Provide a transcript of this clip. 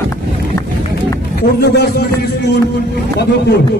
Urdu girls middle school Madhupur.